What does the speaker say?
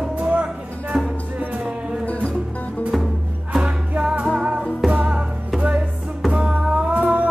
Work it never did. I gotta find a place of my own.